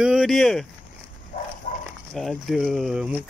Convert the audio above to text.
Tu dia. Aduh, muka.